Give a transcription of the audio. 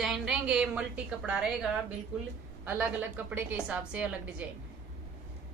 Design रहेंगे, multi कपड़ा रहेगा, बिल्कुल अलग अलग कपड़े के हिसाब से अलग डिजाइन।